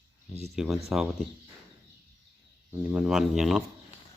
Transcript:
มันสิถืกวันเสาร์บ่ติ วันนี้มันวันหยังเนาะ